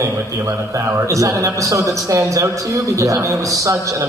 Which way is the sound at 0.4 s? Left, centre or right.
Right.